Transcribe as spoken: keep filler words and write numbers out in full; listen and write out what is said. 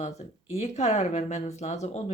lazım. İyi karar vermeniz lazım. Onu